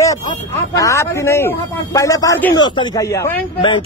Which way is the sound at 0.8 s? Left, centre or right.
Centre.